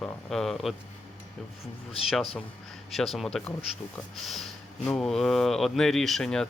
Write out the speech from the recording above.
От з часом отака от штука. Ну, одне рішення.